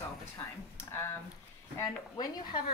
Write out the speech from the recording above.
All the time. And when you have a